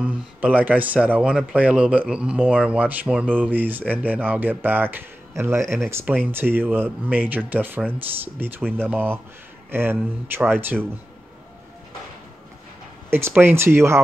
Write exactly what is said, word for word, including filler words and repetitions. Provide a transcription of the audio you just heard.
But like I said, I wanna play a little bit more and watch more movies, and then I'll get back and let and explain to you a major difference between them all, and try to explain to you how.